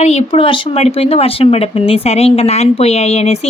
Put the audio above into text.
కానీ ఎప్పుడు వర్షం పడిపోయిందో వర్షం పడిపోయింది. సరే ఇంకా నానిపోయాయి అనేసి.